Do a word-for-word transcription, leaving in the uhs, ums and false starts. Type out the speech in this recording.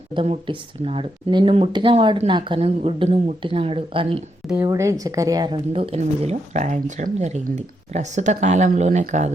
ముట్టిస్తున్నాడు. నిన్ను ముట్టినవాడు నా కనుగుడ్డును ముట్టినాడు అని దేవుడే జెకర్యా రెండు ఎనిమిదిలో రాయించడం జరిగింది. ప్రస్తుత కాలంలోనే కాదు.